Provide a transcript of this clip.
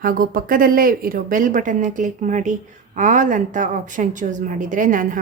ಹಾಗೂ ಪಕ್ಕದಲ್ಲೇ ಇರೋ ಬೆಲ್ ಬಟನ್ನ ಕ್ಲಿಕ್ ಮಾಡಿ ಆಲ್ ಅಂತ ಆಪ್ಷನ್ ಚೂಸ್ ಮಾಡಿದರೆ ನಾನು.